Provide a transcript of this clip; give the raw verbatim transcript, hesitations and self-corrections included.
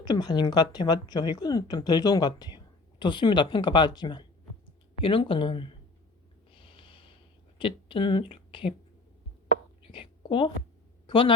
좀 아닌 것 같아요. 맞죠? 이거는 좀 덜 좋은 것 같아요. 좋습니다. 평가받았지만 이런 거는 어쨌든 이렇게 이렇게 했고 교환.